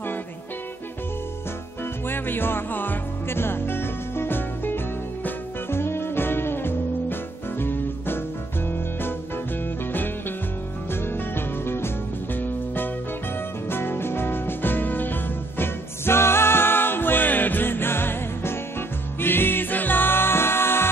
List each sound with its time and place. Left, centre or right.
2.0 s music: left
10.9 s music: left